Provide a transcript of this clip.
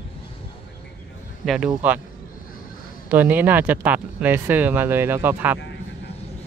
เดี๋ยวดูก่อน ตัวนี้น่าจะตัดเลเซอร์มาเลยแล้วก็พับ